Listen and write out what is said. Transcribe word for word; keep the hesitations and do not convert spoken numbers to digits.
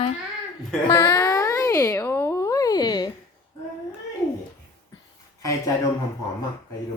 ไม่ โอ้ย ใครจะดมหอมๆบ้างใครจะดม